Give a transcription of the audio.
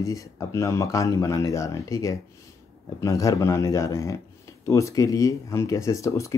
अपना मकान ही बनाने जा रहे हैं, ठीक है, अपना घर बनाने जा रहे हैं, तो उसके लिए हम क्या सिस्टम, उसके।